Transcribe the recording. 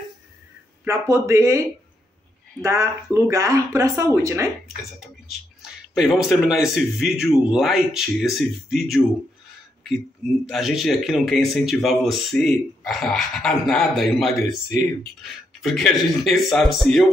Para poder dar lugar para a saúde, né? Exatamente. Bem, vamos terminar esse vídeo light, esse vídeo que a gente aqui não quer incentivar você a nada, a emagrecer, porque a gente nem sabe se eu